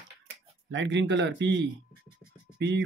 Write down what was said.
Light green color P. P.